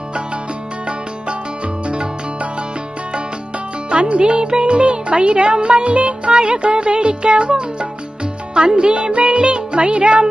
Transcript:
அந்தி வெள்ளி வைர மல்லி அழகு வெடிக்கவும், அந்தி வெள்ளி வைர.